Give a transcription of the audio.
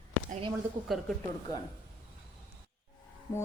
അങ്ങനെ നമ്മളിത് കുക്കർക്ക് ഇട്ട് കൊടുക്കുകയാണ്.